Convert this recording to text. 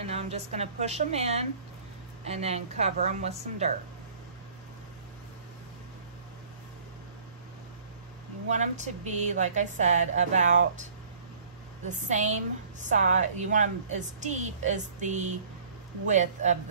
And I'm just going to push them in and then cover them with some dirt. You want them to be, like I said, about the same size. You want them as deep as the width of